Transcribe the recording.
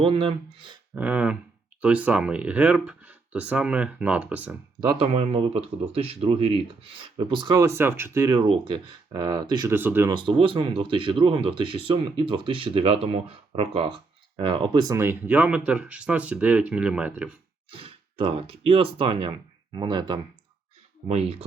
Той самий герб, той самі надписи. Дата в моєму випадку 2002 рік. Випускалася в 4 роки: 1998, 2002, 2007 і 2009 роках. Описаний діаметр 16,9 мм. Так, і остання монета в моїй.